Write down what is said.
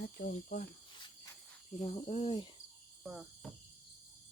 จองก่อน พี่น้องเอ้ย